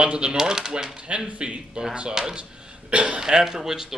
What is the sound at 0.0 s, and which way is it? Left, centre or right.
Speech, right.